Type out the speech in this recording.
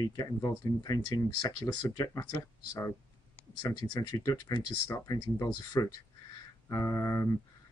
Get involved in painting secular subject matter. So 17th century Dutch painters start painting bowls of fruit.